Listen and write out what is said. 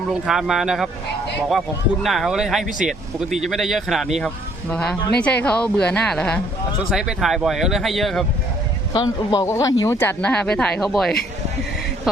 โรงทานมานะครับ บอกว่าผมคุ้นหน้าเขาเลยให้พิเศษ ปกติจะไม่ได้เยอะขนาดนี้ครับ เหรอคะไม่ใช่เขาเบื่อหน้าเหรอคะ สงสัยไปถ่ายบ่อยเขาเลยให้เยอะครับ เขาบอกว่าก็หิวจัดนะคะ ไปถ่ายเขาบ่อย